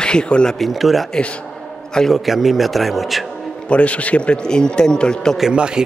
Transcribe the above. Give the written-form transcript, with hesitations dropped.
Mágico en la pintura es algo que a mí me atrae mucho. Por eso siempre intento el toque mágico.